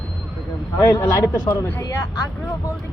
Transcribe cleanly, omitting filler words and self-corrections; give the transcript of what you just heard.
এই লাইটের সরণ। ভাইয়া, আগ্রহ বলতে।